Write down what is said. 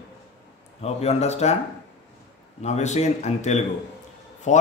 Hope you understand. Now we see in Telugu.